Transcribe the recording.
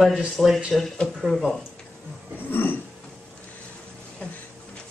Legislative approval.